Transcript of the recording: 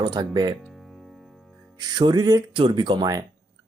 থাকবে। শরীরের চর্বি কমায়।